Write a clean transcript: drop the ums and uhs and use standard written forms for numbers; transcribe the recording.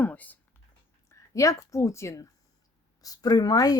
Як Путін сприймає